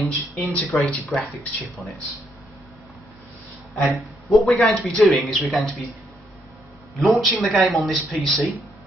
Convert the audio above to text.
Integrated graphics chip on it. And what we're going to be doing is we're going to be launching the game on this PC.